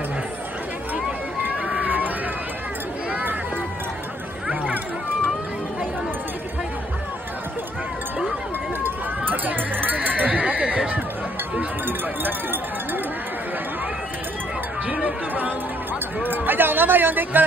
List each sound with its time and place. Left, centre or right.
1.7 s run: right
8.8 s run: right
11.5 s run: right
14.9 s music: right
16.2 s a sound: right